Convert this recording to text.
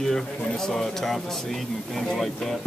When it's time for seeding and things like that.